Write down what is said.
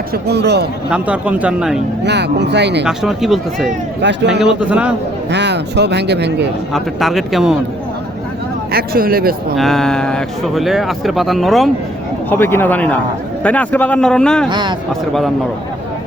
115। দাম তো আর কম চান নাই? না, কম চাই নাই। কাস্টমার কি বলতেছে? কাস্টমার ভেঙে বলতেছে না? হ্যাঁ, সব ভেঙ্গে ভেঙ্গে। আপনার টার্গেট কেমন? 100 হলে বেচবো। হ্যাঁ, 100 হলে। আজকের বাজার নরম হবে কিনা জানি না, তাই না? আজকের বাজার নরম না? হ্যাঁ। আজকের বাজার নরম।